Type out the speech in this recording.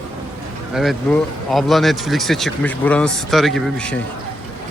Evet, bu abla Netflix'e çıkmış. Buranın starı gibi bir şey.